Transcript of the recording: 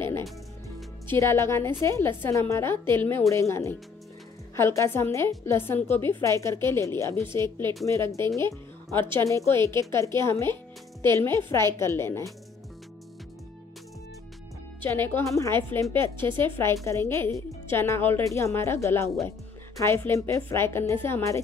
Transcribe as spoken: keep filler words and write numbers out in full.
लेना है। चीरा लगाने से लहसुन हमारा तेल में उड़ेगा नहीं। हल्का सा हमने लहसुन को भी फ्राई करके ले लिया। अभी उसे एक प्लेट में रख देंगे और चने को एक एक करके हमें तेल में फ्राई कर लेना है। चने को हम हाई फ्लेम पे अच्छे से फ्राई करेंगे। चना ऑलरेडी हमारा गला हुआ है। हाई फ्लेम पे फ्राई करने से हमारे।